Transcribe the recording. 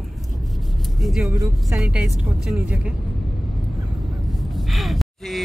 এই যে অভিরূপ স্যানিটাইজ করছে নিজেকে।